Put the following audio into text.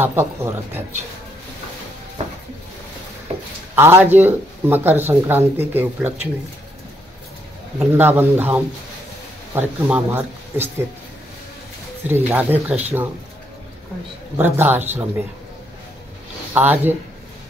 स्थापक और अध्यक्ष। आज मकर संक्रांति के उपलक्ष्य में वृंदावन धाम परिक्रमा मार्ग स्थित श्री राधे कृष्ण वृद्धाश्रम में आज।